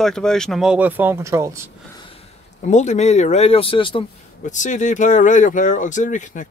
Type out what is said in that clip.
Activation and mobile phone controls. A multimedia radio system with CD player, radio player, auxiliary